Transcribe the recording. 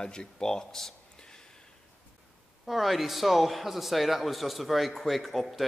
Magicbox. Alrighty, so as I say, that was just a very quick update.